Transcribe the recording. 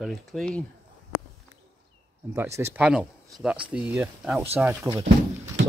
Very clean. And back to this panel. So that's the outside covered. So